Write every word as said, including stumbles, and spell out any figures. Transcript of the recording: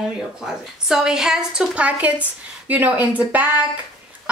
Your closet. So it has two pockets, you know, in the back.